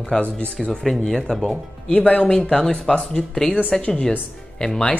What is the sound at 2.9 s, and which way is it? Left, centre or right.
A woman's voice, left.